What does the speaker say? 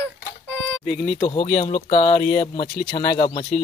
बेगनी तो हो गया हम लोग का, और ये अब मछली छनाएगा। अब मछली।